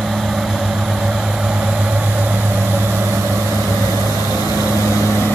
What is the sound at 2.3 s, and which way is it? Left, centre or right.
Vehicle, right.